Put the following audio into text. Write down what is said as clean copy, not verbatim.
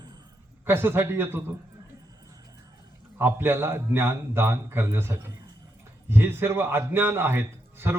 कशासाठी येतो तो? आपल्याला ज्ञान दान करण्यासाठी. हे सर्व अज्ञान आहेत. सर्व.